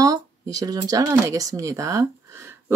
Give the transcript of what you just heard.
이 실을 좀 잘라내겠습니다.